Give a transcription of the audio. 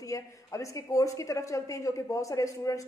है। अब इसके कोड्स की तरफ चलते हैं जो कि बहुत सारे स्टूडेंट्स।